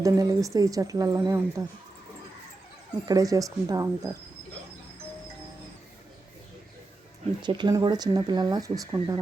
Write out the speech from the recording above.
పొద్దున్నే లెగిస్తే ఈ చెట్లలోనే ఉంటారు, ఇక్కడే చేసుకుంటూ ఉంటారు. ఈ చెట్లను కూడా చిన్నపిల్లల్లా చూసుకుంటారు.